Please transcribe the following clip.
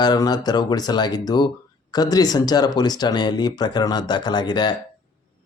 ಕಾರನ್ನು ತೆರವುಗೊಳಿಸಲಾಗಿದ್ದು, ಕದ್ರಿ ಸಂಚಾರ ಪೊಲೀಸ್ ಠಾಣೆಯಲ್ಲಿ ಪ್ರಕರಣ ದಾಖಲಾಗಿದೆ.